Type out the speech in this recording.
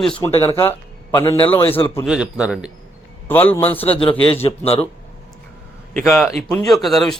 తీసుకుంటే కనుక 12 నెలల వయసు గల పుంజుగా చెప్తున్నారండి. 12 మంత్స్గా దీని యొక్క ఏజ్ చెప్తున్నారు. ఇక ఈ పుంజు యొక్క ధర విషయం.